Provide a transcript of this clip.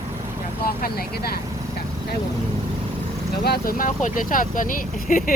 อยากลองคันไหนก็ได้ค่ะได้หมด แต่ว่าส่วนมากคนจะชอบตัวนี้